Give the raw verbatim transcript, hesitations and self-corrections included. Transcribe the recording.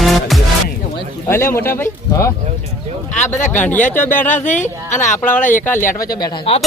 અલે મોટા ભાઈ, આ બધા ગાંઠિયા ચો બેઠા છે અને આપણા વાળા એકલા લેટવા ચો બેઠા છે? આ તો.